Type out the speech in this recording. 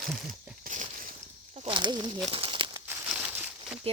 ตะกล่องได้เห็นเห็ด